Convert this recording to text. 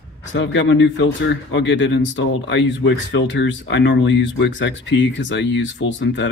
So I've got my new filter. I'll get it installed. I use Wix filters. I normally use Wix XP because I use full synthetic.